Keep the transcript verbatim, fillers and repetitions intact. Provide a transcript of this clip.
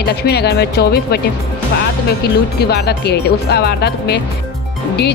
लक्ष्मी नगर में चौबीस बटे सात में की लूट की वारदात की गई थी। उस वारदात में डी।